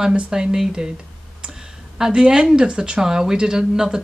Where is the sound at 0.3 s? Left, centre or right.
Centre.